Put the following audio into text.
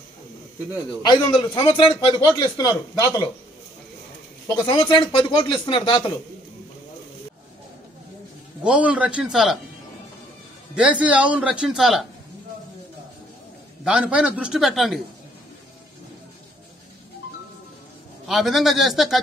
500 సంవత్సరానికి 10 కోట్లు ఇస్తున్నారు దాతలు. ఒక సంవత్సరానికి 10 కోట్లు ఇస్తున్నారు దాతలు. గోవులు రక్షించాలా, దేశీయ ఆవులు రక్షించాలా, దానిపైన దృష్టి పెట్టండి. ఆ విధంగా చేస్తే.